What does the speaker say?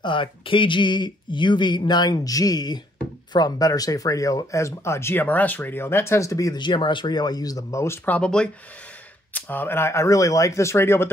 KG UV9G from Better Safe Radio as GMRS radio. And that tends to be the GMRS radio I use the most probably. And I really like this radio, but